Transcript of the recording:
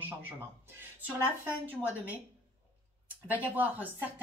Changement. Sur la fin du mois de mai, il va y avoir certains